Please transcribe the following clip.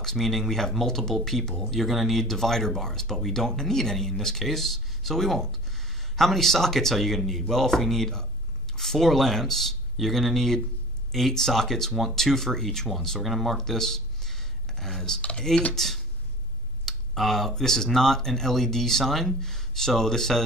Meaning we have multiple people, you're going to need divider bars, but we don't need any in this case, so we won't. How many sockets are you going to need? Well, if we need 4 lamps, you're going to need 8 sockets, 2 for each one. So we're going to mark this as 8. This is not an LED sign, so this